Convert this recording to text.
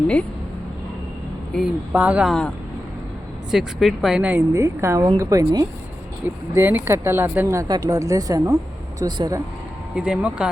ఈ బాగా 6 ఫీట్ పైన అయింది, వంగిపోయినాయి. ఇప్పుడు దేనికి కట్టాలో అర్థం కాక అట్లా వదిలేసాను. చూసారా, ఇదేమో.